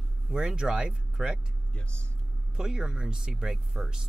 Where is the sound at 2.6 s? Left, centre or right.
Centre.